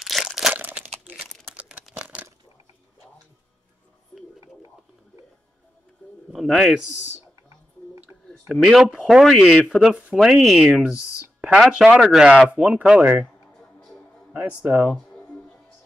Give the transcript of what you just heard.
Oh, nice. Emile Poirier for the Flames. Patch autograph, one color. Nice, though.